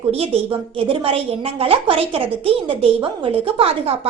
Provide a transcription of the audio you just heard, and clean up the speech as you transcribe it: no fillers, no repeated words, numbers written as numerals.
கூடிய தெய்வம். எதிர்மறை எண்ணங்களை குறைக்கிறதுக்கு இந்த தெய்வம் உங்களுக்கு பாதுகாப்பா.